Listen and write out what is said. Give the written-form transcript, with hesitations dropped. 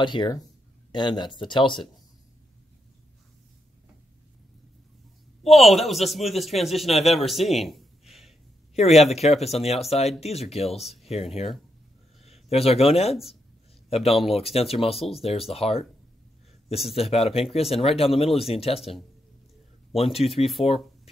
Here, and that's the telson. Whoa, that was the smoothest transition I've ever seen. Here we have the carapace on the outside. These are gills here and here. There's our gonads, abdominal extensor muscles. There's the heart. This is the hepatopancreas, and right down the middle is the intestine. 1, 2, 3, 4.